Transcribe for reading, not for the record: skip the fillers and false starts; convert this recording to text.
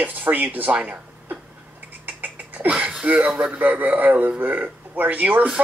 Gift for you, designer. Yeah, I recognize that island, man. Where you are from.